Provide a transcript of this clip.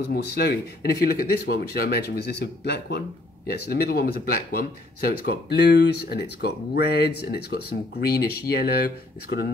More slowly. And if you look at this one, which I imagine, was this a black one? Yeah, so the middle one was a black one. So it's got blues and it's got reds and it's got some greenish yellow. It's got a